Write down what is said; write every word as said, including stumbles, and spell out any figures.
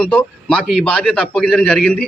మాకు ఈ బాధ్యత అప్పగించడం జరిగింది.